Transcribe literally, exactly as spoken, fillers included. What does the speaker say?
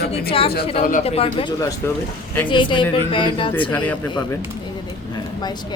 যদি চান সেটাও নিতে পারবেন। চলে আসতে হবে। এই যে এই টাইপের ব্যান্ড আছে, এখানে আপনি পাবেন। এই যে দেখুন, হ্যাঁ। বাইশ।